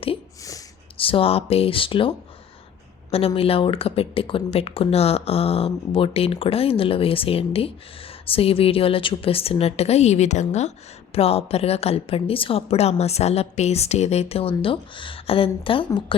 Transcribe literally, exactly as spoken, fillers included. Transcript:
So ఆ పేస్ట్లో మనం ఇలా ఉడకపెట్టి కొని పెట్టుకున్న బోటీని కూడా ఇందులో వేసేయండి. సో ఈ వీడియోలో చూపిస్తున్నట్టుగా ఈ విధంగా ప్రాపర్గా కలపండి. సో అప్పుడు ఆ మసాలా పేస్ట్ ఏదైతే ఉందో అదంతా ముక్క.